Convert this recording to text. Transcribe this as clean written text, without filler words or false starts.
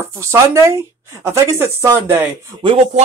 Sunday? I think it's at Sunday. We will play.